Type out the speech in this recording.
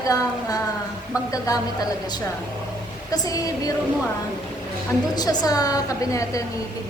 Talagang magagamit talaga siya. Kasi biro mo andun siya sa kabinete ni